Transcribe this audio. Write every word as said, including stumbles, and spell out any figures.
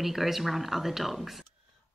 He goes around other dogs.